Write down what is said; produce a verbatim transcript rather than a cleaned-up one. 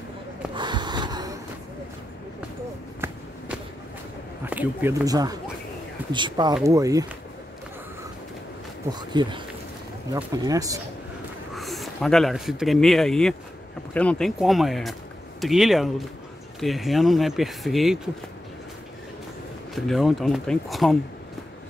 Aqui o Pedro já disparou aí, porque já conhece. Mas galera, se tremer aí é porque não tem como, é trilha, o terreno não é perfeito, entendeu? Então não tem como.